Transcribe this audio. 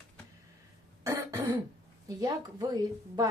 Як ви